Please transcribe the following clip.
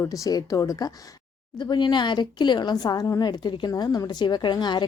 ചേർത്ത് കൊടുക്കുക. ഇതിപ്പോൾ ഞാൻ 1/2 കിലോളം സാധനമാണ് എടുത്തിരിക്കുന്നത്. നമ്മുടെ ചീവക്കിഴങ്ങ് 1/2